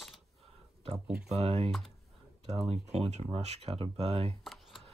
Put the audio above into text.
Double Bay, Darling Point and Rushcutter Bay.